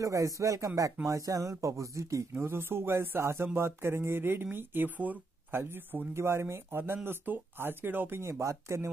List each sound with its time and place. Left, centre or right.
0.0 s speech: right
2.4 s speech: right
6.2 s speech: right